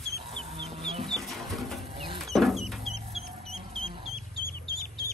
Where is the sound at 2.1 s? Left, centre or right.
Centre.